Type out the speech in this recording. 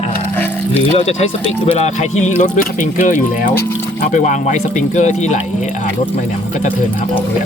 หรือเราจะใช้สปริงเวลาใครที่รดด้วยสปริงเกอร์อยู่แล้ว เอาไปวางไว้สปริงเกอร์ที่ไหลรดมาเนี่ยมันก็จะ turn น้ำออกโดย